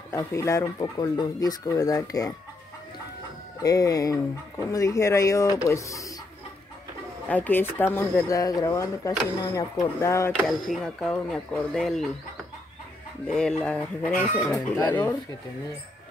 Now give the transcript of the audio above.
Afilar un poco los discos, ¿verdad? Que, como dijera yo, pues aquí estamos, ¿verdad? Grabando, casi no me acordaba, que al fin acabo me acordé de la referencia del afilador. Que tenía.